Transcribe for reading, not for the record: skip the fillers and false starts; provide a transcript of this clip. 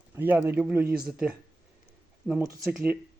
Я не люблю їздити на мотоциклі.